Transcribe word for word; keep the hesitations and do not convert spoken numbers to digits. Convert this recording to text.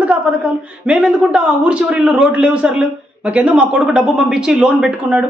ఆ పథకాలు? మేము ఎందుకుంటాం ఆ ఊరి చివరి ఇల్లు, రోడ్లు లేవు సర్లు, మాకెందుకు? మా కొడుకు డబ్బు పంపించి లోన్ పెట్టుకున్నాడు.